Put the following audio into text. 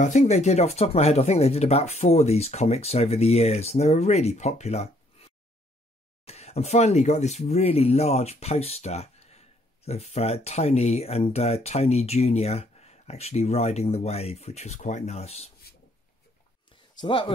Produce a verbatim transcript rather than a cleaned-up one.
I think they did, off the top of my head, I think they did about four of these comics over the years, and they were really popular. And finally got this really large poster of uh, Tony and uh, Tony Junior actually riding the wave, which was quite nice. So that was.